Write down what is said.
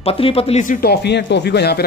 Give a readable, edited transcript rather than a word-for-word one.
पतली पतली सी टॉफी है, टॉफी को यहाँ पे।